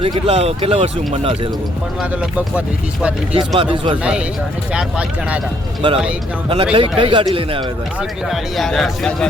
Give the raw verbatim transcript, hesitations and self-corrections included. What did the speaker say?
કેટલા કેટલા વર્ષની ઉંમરના છે એ લોકો? ઉંમરમાં તો લગભગ પાંત્રીસ ત્રીસ પાંત્રીસ ત્રીસ પાંત્રીસ વર્ષના. નહીં, અને ચાર પાંચ જણા હતા. બરાબર. એક જણો અને કઈ કઈ ગાડી લઈને આવ્યા હતા? સ્વિફ્ટ ગાડી.